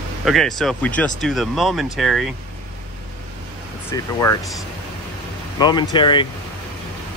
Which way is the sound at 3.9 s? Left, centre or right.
Centre.